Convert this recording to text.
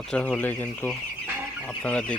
হলে কিন্তু আপনারা।